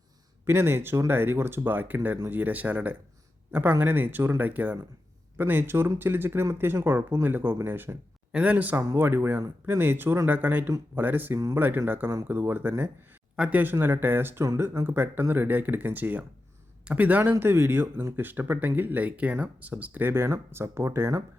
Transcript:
പിന്നെ നെയ്ച്ചോറിന്റെ അരി കുറച്ച് ബാക്കിയുണ്ടായിരുന്നു ജീരശാലയുടെ. അപ്പോൾ അങ്ങനെ നെയ്ച്ചോറ് ഉണ്ടാക്കിയതാണ്. അപ്പോൾ നെയ്ച്ചോറും ചില്ലി ചിക്കനും അത്യാവശ്യം കുഴപ്പമൊന്നുമില്ല കോമ്പിനേഷൻ. എന്തായാലും സംഭവം അടിപൊളിയാണ്. പിന്നെ നെയ്ച്ചോറ് ഉണ്ടാക്കാനായിട്ടും വളരെ സിമ്പിളായിട്ട് ഉണ്ടാക്കാം നമുക്കിതുപോലെ തന്നെ. അത്യാവശ്യം നല്ല ടേസ്റ്റും ഉണ്ട്, നമുക്ക് പെട്ടെന്ന് റെഡിയാക്കി എടുക്കുകയും ചെയ്യാം. അപ്പോൾ ഇതാണ് ഇന്നത്തെ വീഡിയോ. നിങ്ങൾക്ക് ഇഷ്ടപ്പെട്ടെങ്കിൽ ലൈക്ക് ചെയ്യണം, സബ്സ്ക്രൈബ് ചെയ്യണം, സപ്പോർട്ട് ചെയ്യണം.